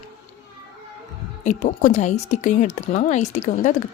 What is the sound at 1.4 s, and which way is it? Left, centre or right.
A woman's voice, left.